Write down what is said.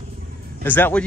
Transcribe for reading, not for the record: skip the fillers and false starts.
Is that what